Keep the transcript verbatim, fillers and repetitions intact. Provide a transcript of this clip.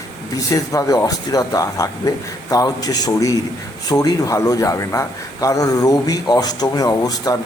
বিশেষভাবে অস্থিরতা থাকবে, তা হচ্ছে শরীর। শরীর ভালো যাবে না, কারণ রবি অষ্টমে অবস্থান।